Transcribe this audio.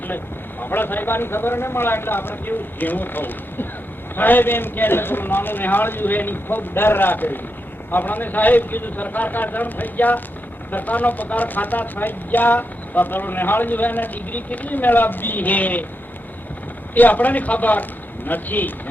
એટલે આપણા સાહેબાની ખબર ન મળે એટલે આપણે કેવું ઝીણું થવું. સાહેબ એમ કે એટલે પેલું નાનું નિહાળ્યું છે એની ખૂબ ડર રાખે. આપણાને સાહેબ કીધું સરકાર કા જણ થઈ ગયા, સરકારનો પગાર ખાતા થઈ ગયા, તો પેલું નિહાળ્યું છે એને ડિગ્રી કેટલી મેળવવી છે એ આપણને ખબર નથી.